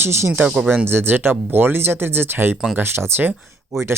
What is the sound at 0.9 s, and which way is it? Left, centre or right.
Speech, right.